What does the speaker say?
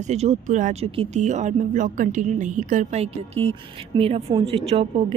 से जोधपुर आ चुकी थी और मैं व्लॉग कंटिन्यू नहीं कर पाई क्योंकि मेरा phone switch off हो गया।